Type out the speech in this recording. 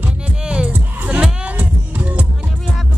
And it is the men's, and then we have the